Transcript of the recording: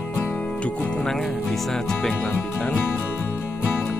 Dukuh Kenanga, Desa Jebeng Plampitan.